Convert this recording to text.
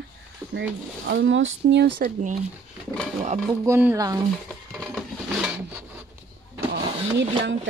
Almost new sad ni. So, abugon lang. Oh, need lang.